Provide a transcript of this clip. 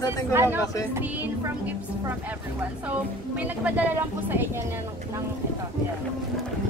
Ano, Christine from Gifts from Everyone. So, may nagpadala lang po sa inyo ng ito. Yan.